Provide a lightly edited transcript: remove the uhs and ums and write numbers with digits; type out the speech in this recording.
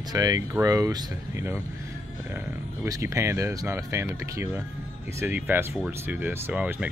Say gross, you know, the Whiskey Panda is not a fan of tequila. He said he fast forwards through this, so I always make